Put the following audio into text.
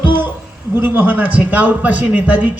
গুরুমহান আছে, কাউর পাশে নেতাজি।